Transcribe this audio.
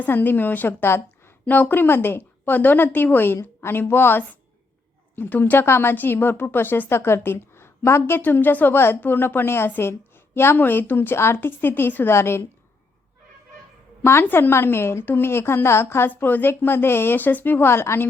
संधी मिळू शकतात. नोकरीमध्ये पदोन्नती होईल आणि बॉस तुमच्या कामाची भरपूर प्रशंसा करतील. भाग्य तुमच्यासोबत पूर्णपणे असेल. यामुळे तुमची आर्थिक स्थिती सुधारेल, मान सन्मान मिळेल. तुम्ही एखादा खास प्रोजेक्टमध्ये यशस्वी व्हाल आणि.